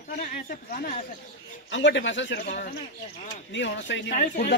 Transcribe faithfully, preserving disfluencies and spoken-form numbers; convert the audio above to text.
ऐसे फंसाना, ऐसे अंगूठे फंसा सिर्फ। हाँ नहीं होना सही नहीं होना।